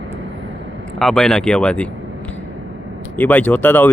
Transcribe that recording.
આ ભાઈના કહેવાથી. એ ભાઈ જોતા હતા.